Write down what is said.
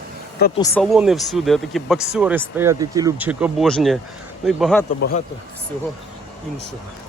Тату-салони всюди, такі боксери стоять, які Любчик обожнює. Ну і багато-багато всього іншого.